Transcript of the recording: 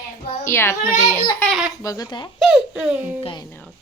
ये आतमध्ये ये. बघत आहे काय नाही होत.